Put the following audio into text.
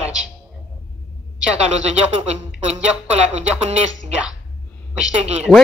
Ki kyakandowooza ojja kukola, ojja kunneesiga, okitegeera?